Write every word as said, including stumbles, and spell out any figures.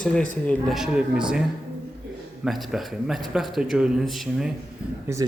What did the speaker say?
Hissədə isə yerləşir evimizin mətbəxi. Mətbəx də gördüyünüz kimi necə.